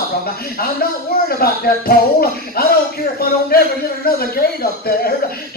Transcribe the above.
I'm not worried about that pole. I don't care if I don't ever get another gate up there.